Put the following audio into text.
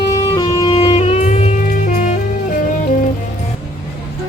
(no speech)